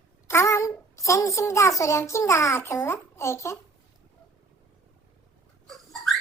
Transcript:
Tamam, senin için bir daha soruyorum. Kim daha akıllı Öykü?